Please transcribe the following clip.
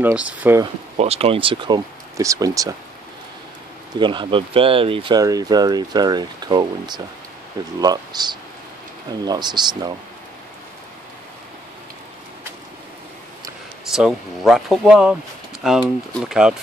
Us for what's going to come this winter. We're going to have a very, very, very, very cold winter with lots and lots of snow. So wrap up warm and look out.